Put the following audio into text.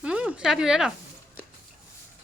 แซ่บอยู่เด้อเหรอ